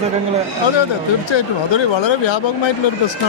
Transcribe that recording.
അതെ അതെ, തീർച്ചയായിട്ടും അതൊരു വളരെ വ്യാപകമായിട്ടുള്ളൊരു പ്രശ്നമാണ്.